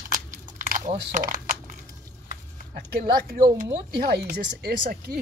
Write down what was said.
Olha só. Aquele lá criou um monte de raiz. Esse aqui.